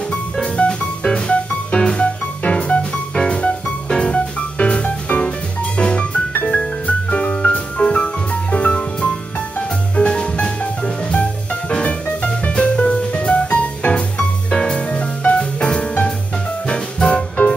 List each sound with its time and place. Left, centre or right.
0.6 s music: left
10.6 s music: left